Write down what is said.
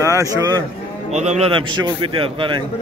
Ha, shu odamlar ham pishiq bo'lib ketyapti, qarang.